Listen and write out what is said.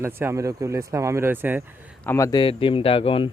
আমি রকিবুল ইসলাম, আমি রয়েছে আমাদের ডিম ড্রাগন।